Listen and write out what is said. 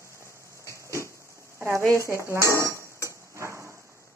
ரவையை சேர்க்கலாம்.